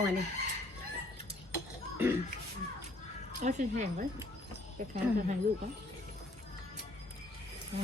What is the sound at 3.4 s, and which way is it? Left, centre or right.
Speech, right.